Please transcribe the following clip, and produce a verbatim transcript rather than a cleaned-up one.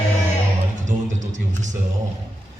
아, 이렇게 더운데 또 어떻게 오셨어요?